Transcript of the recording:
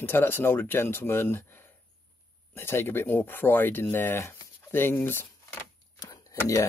Can tell that's an older gentleman. They take a bit more pride in their things. And yeah,